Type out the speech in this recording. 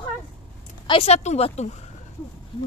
Ay, sa 2 ba 2?